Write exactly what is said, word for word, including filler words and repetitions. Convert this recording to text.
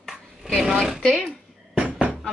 Que no esté.